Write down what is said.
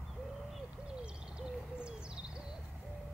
(no speech)